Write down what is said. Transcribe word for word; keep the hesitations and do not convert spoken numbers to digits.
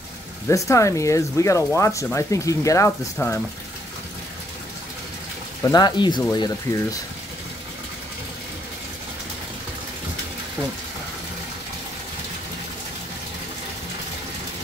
This time he is. We gotta watch him. I think he can get out this time. But not easily, it appears. Boom.